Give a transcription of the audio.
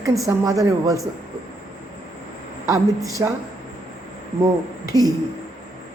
సమాధానం ఇవ్వాల్సిన అమిత్ షా, మోడీ.